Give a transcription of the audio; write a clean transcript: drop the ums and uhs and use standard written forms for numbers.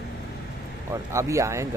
और अभी आए।